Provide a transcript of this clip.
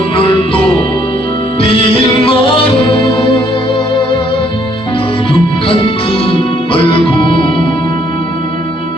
오늘도 빛나는 거룩한 그 얼굴.